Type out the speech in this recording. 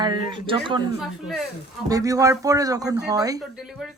আর যখন বেবি হওয়ার পরে যখন হয়। ডেলিভারি।